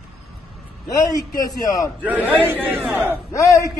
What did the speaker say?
జై కేసీఆర్, జై కేసీఆర్, జై.